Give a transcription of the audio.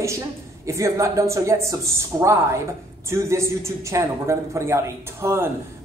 If you have not done so yet, subscribe to this YouTube channel. We're going to be putting out a ton